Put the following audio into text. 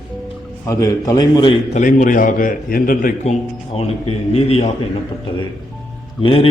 அது தலைமுறை தலைமுறையாக என்றென்றைக்கும் அவனுக்கு நீதியாக எண்ணப்பட்டது. மேரி.